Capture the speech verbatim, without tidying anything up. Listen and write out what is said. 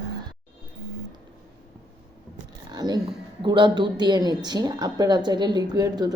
আমি গুঁড়া দুধ দিয়ে নিচ্ছি, আপনারা চাইলে লিকুইড দুধ।